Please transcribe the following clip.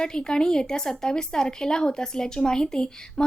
ठिकाणी येत्या 27 तारखेला होत असल्याची माहिती.